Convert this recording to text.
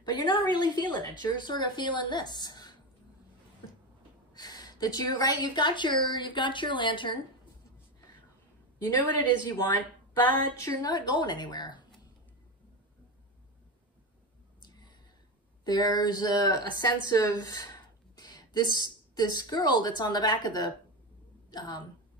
But you're not really feeling it. You're sort of feeling this. That you, right, you've got your lantern. You know what it is you want, but you're not going anywhere. There's a sense of this girl that's on the back of the